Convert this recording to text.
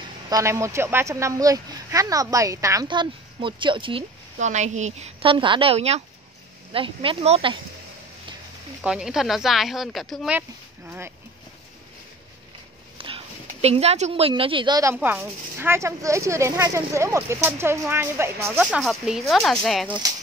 Giò này 1.350.000. HN7 8 thân 1.900.000. Giò này thì thân khá đều nhau. Đây, mét mốt này. Có những thân nó dài hơn cả thước mét. Đấy. Tính ra trung bình nó chỉ rơi tầm khoảng 250, chưa đến 250 một cái thân chơi hoa như vậy, nó rất là hợp lý, rất là rẻ rồi.